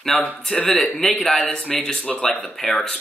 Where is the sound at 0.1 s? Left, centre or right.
Centre.